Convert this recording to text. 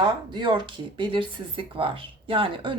Diyor ki belirsizlik var. Yani.